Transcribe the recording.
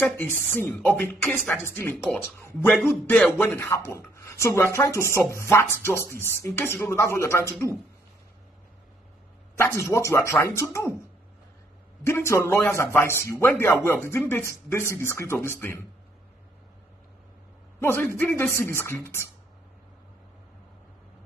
A scene of a case that is still in court. Were you there when it happened? So you are trying to subvert justice. In case you don't know, that's what you're trying to do. That is what you are trying to do. Didn't your lawyers advise you when they are aware of it? Didn't they see the script of this thing? No, so didn't they see the script?